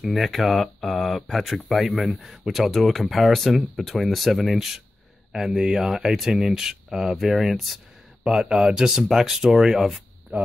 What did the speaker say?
NECA Patrick Bateman, which I'll do a comparison between the 7-inch and the 18-inch variants. But just some backstory, I've